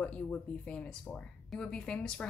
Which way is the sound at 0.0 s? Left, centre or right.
Centre.